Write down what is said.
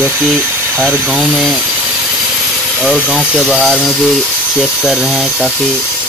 जो कि हर गांव में और गांव के बाहर में भी चेक कर रहे हैं काफ़ी।